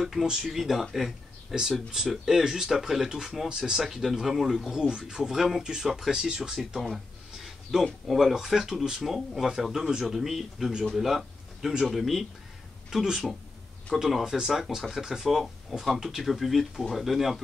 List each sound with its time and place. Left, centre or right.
0.0 s speech: centre
7.8 s speech: centre